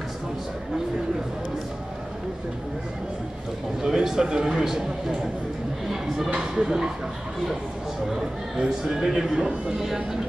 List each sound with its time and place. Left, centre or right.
3.8 s a man's voice: centre
8.1 s a man's voice: centre